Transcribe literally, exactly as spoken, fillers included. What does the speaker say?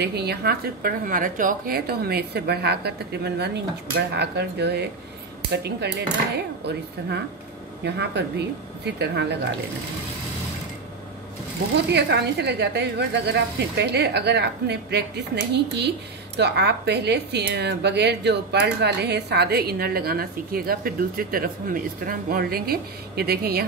देखिए यहाँ से ऊपर हमारा चौक है तो हमें इससे बढ़ाकर तकरीबन वन इंच बढ़ाकर जो है कटिंग कर लेना है और इस तरह यहाँ पर भी उसी तरह लगा लेना है। बहुत ही आसानी से लग जाता है व्यूअर्स। अगर आप पहले अगर आपने प्रैक्टिस नहीं की तो आप पहले बगैर जो पर्ल वाले हैं सादे इनर लगाना सीखिएगा, फिर दूसरी तरफ हम इस तरह मोड़ लेंगे। ये देखें यहाँ।